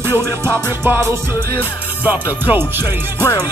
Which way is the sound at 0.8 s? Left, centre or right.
Right.